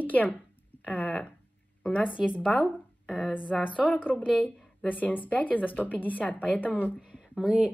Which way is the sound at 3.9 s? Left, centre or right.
Left.